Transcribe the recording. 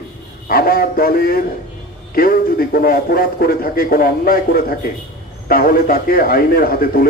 আমার দলের কেউ যদি কোনো অপরাধ করে থাকে, কোনো অন্যায় করে থাকে, তাহলে তাকে আইনের হাতে তুলে।